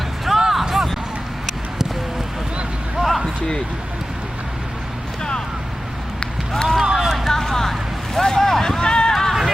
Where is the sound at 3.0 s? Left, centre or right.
Centre.